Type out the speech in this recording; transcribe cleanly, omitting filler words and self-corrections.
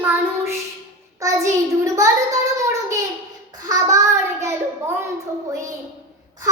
মানুষ, কাজেই দুর্বলতর মোরগের খাবার গেল বন্ধ হয়ে।